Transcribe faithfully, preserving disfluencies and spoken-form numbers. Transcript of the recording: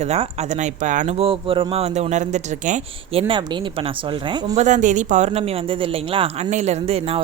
தான். அதை நான் இப்போ அனுபவபூர்வமாக வந்து உணர்ந்துட்டுருக்கேன். என்ன அப்படின்னு இப்போ நான் சொல்கிறேன். ஒன்பதாம் தேதி பௌர்ணமி வந்தது இல்லைங்களா, அன்னையிலேருந்து நான்.